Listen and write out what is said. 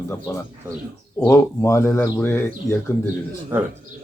Falan. Tabii. O mahalleler buraya yakın dediniz. Evet.